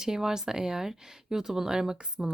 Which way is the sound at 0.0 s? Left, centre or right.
Centre.